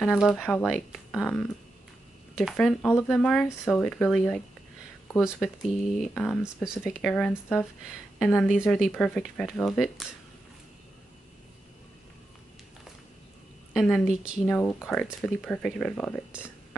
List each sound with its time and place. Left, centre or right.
0.0 s speech: centre
13.7 s speech: centre